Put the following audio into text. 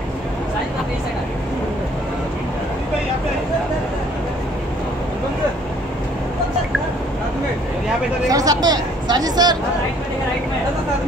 Sir साथ में Sajid sir.